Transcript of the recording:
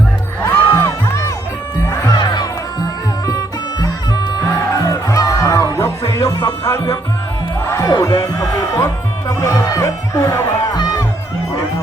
อ้าวยกสี่ยกสำคัญครับ โอ้แดงสปีดบอสน้ำเงินเพชรบูรพา